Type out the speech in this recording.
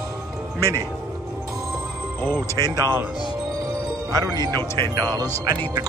Mini. Oh, $10. I don't need no $10. I need the